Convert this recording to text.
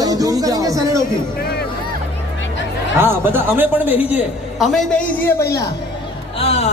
ધૂમ કરેંગે સનેડો કી. હા, બધા અમે પણ બેહી જઈએ. અમે બેહી જઈએ પહેલા. હા.